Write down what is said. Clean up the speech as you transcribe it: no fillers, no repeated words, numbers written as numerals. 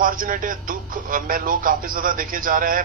Unfortunate दुख में लोग काफी ज्यादा देखे जा रहे हैं।